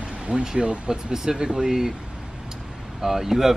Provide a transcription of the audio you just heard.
Windshield, but specifically, you have